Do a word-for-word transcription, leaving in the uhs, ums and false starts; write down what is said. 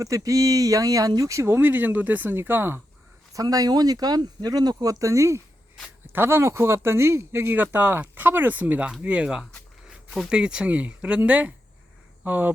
그때 비 양이 한 육십오 밀리미터 정도 됐으니까 상당히 오니까 열어놓고 갔더니, 닫아놓고 갔더니 여기가 다 타버렸습니다. 위에가 꼭대기층이. 그런데 어,